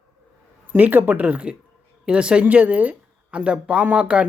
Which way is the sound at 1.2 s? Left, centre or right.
Right.